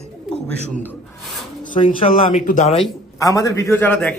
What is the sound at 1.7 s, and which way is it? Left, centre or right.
Speech, centre.